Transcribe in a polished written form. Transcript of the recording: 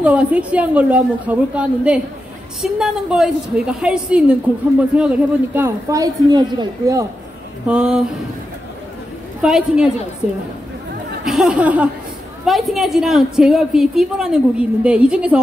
거와 섹시한 걸로 한번 가볼까 하는데 신나는 거에서 저희가 할 수 있는 곡 한번 생각을 해보니까 파이팅 해야지가 있고요. 파이팅 해야지가 있어요. 파이팅 해야지랑 JYP Fever라는 곡이 있는데 이 중에서.